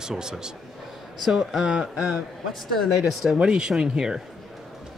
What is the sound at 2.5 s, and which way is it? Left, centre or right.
Speech, centre.